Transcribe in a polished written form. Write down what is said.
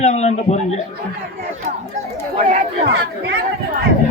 போறீங்க.